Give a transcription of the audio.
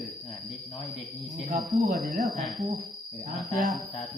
เด็กน้อยเด็กมีเซนส์ กราบปู่ก่อนนี่แล้ว กราบปู่ เออ สามเทื่อ สาธุ สาธ